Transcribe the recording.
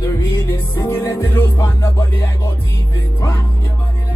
The realest. If you let it loose on the body, I go deep it. Your body.